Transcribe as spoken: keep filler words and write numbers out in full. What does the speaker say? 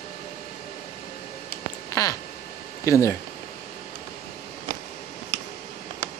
Ah! Get in there.